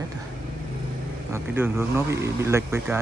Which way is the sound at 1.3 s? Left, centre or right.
Centre.